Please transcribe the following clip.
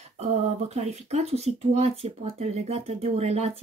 Vă clarificați o situație poate legată de o relație.